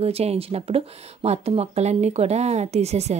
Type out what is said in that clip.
చేయించినప్పుడు మొత్తం మొక్కలన్నీ కూడా తీసేశారు.